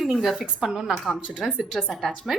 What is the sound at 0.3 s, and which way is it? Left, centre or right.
Speech, centre.